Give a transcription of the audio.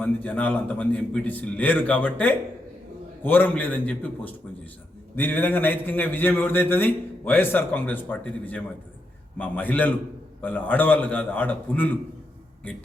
మంది జనాలు, అంతమంది ఎంపీటీసీలు లేరు కాబట్టే కోరం లేదని చెప్పి పోస్ట్ పోన్ చేశారు. దీని విధంగా నైతికంగా విజయం ఎవరిదవుతుంది? వైఎస్ఆర్ కాంగ్రెస్ పార్టీది విజయం అవుతుంది. మా మహిళలు, వాళ్ళ ఆడవాళ్ళు కాదు, ఆడ పులులు. గట్టి.